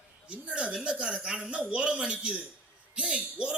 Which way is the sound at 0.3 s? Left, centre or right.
Right.